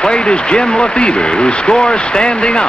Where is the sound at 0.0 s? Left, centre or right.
Left.